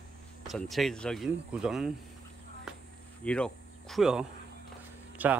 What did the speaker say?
전체적인 구조는 이렇고요. 자,